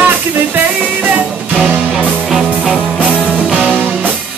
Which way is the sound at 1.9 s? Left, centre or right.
Centre.